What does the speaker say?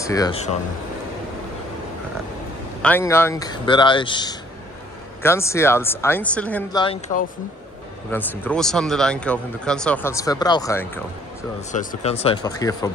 Hier schon Eingangbereich. Du kannst hier als Einzelhändler einkaufen, du kannst im Großhandel einkaufen, du kannst auch als Verbraucher einkaufen. So, das heißt, du kannst einfach hier vorbei.